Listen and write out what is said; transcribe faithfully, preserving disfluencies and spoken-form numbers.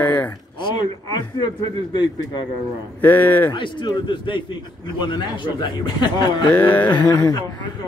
Yeah. I always, I still to this day think I got robbed. Yeah, yeah. I still to this day think you won the Nationals that year. Oh, I, Yeah. I thought, I thought.